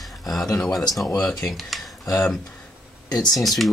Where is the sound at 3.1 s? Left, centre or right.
Left.